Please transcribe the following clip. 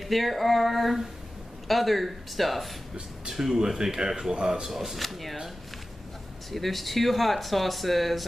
There are other stuff. There's two, I think, actual hot sauces. Yeah. See, there's two hot sauces.